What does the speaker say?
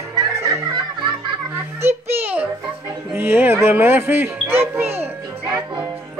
Stupid. Yeah, they're laughing. Stupid.